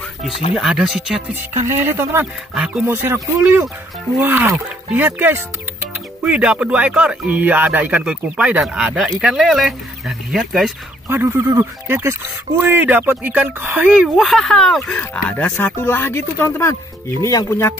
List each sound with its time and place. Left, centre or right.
0.2 s speech: centre
1.9 s speech: right
2.5 s speech: centre
2.9 s speech: right; by 10.7 s centre
11.1 s speech: right
14.0 s speech: centre
15.3 s speech: centre; by 17.6 s left